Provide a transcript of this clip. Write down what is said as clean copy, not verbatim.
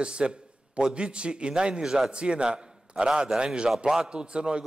Se podići i najniža cijena rada, najniža plata u Crnoj Gori.